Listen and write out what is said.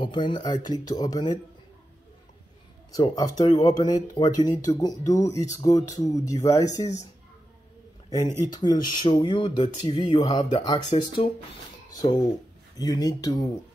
Open, I click to open it. So after you open it, what you need to do is go to devices, and it will show you the TV you have the access to. So you need to